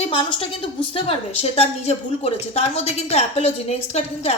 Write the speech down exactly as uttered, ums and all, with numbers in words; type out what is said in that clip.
এই মানুষটা কিন্তু বুঝতে পারবে সে তার নিজে ভুল করেছে। তার মধ্যে কিন্তু Apology, next card কিন্তু।